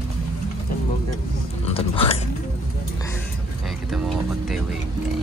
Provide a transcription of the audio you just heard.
Nonton bokep. Nonton bokep. Ya, kita mau OTW.